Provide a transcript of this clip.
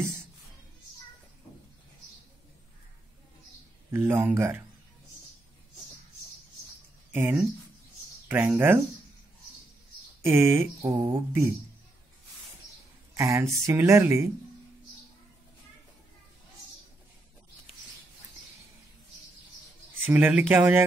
Longer in triangle AOB and similarly क्या हो जाएगा?